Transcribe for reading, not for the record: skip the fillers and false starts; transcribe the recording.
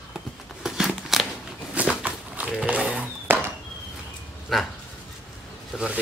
Oke. Nah, seperti